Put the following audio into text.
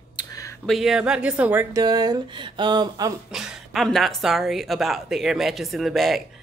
But yeah, about to get some work done. I'm not sorry about the air mattress in the back.